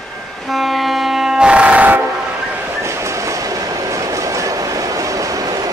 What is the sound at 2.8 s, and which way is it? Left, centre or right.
Train, right.